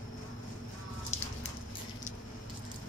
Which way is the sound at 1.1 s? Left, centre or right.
Centre.